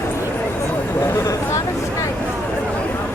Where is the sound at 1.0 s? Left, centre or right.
Left.